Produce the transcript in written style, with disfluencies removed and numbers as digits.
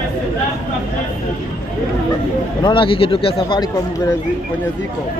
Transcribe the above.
Unaona kikitokea Safaricom vile kwenye ziko.